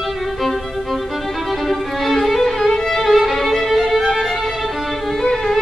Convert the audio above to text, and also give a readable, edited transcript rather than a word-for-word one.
(no speech)